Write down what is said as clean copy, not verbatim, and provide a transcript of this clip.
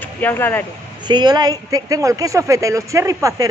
Ya os la daré. Sí, yo tengo el queso feta y los cherries para hacer.